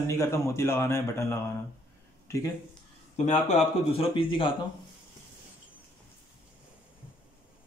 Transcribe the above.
नहीं करता मोती लगाना है बटन लगाना, ठीक है। तो मैं आपको दूसरा पीस दिखाता हूँ।